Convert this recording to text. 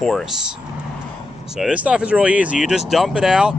Porous. So this stuff is really easy. You just dump it out.